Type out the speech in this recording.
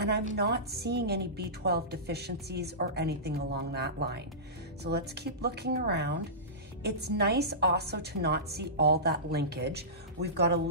And I'm not seeing any B12 deficiencies or anything along that line. So let's keep looking around. It's nice also to not see all that linkage. We've got a